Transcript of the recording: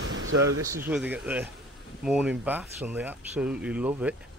So this is where they get their morning baths, and they absolutely love it.